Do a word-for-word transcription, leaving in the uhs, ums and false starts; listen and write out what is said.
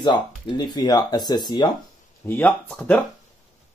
اللي فيها أساسية هي تقدر.